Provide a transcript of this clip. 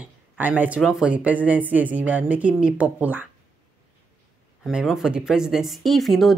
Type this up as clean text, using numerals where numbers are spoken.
I might run for the presidency as you are making me popular. I might run for the presidency. If you know.